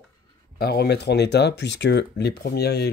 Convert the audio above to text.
À remettre en état puisque les premiers